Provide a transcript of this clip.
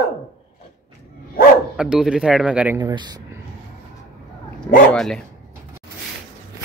और दूसरी साइड में करेंगे बस ये वाले।